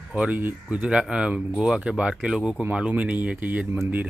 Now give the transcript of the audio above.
और ये गुजरात गोवा के बाहर के लोगों को मालूम ही नहीं है कि ये मंदिर।